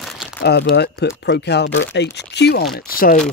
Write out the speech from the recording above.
But put Procaliber HQ on it. So